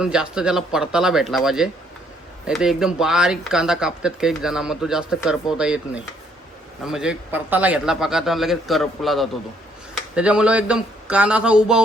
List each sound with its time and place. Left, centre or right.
0.0 s speech: centre